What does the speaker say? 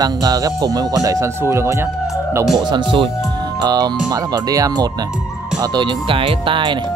Đang ghép cùng với một con đẩy Sansui luôn các bác nhá, đồng bộ Sansui. Mã sản phẩm DA1 này, từ những cái tai này.